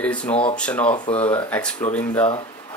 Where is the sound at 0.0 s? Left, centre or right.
Centre.